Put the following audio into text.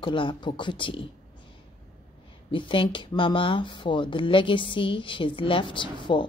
Anikulapo Kuti. We thank Mama for the legacy she's left for